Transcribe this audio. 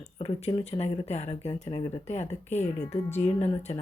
ರುಚಿನೂ ಚೆನ್ನಾಗಿರುತ್ತೆ, ಆರೋಗ್ಯನೂ ಚೆನ್ನಾಗಿರುತ್ತೆ. ಅದಕ್ಕೆ ಹೇಳಿದ್ದು ಜೀರ್ಣನೂ ಚೆನ್ನಾಗಿ.